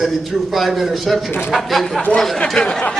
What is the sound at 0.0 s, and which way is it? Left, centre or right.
A man's voice, centre.